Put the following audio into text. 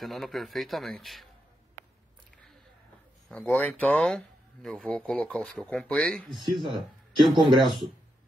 Funcionando perfeitamente. Agora então eu vou colocar os que eu comprei. Precisa que o Congresso.